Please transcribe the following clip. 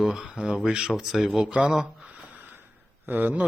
Вийшов цей Волкано. Ну,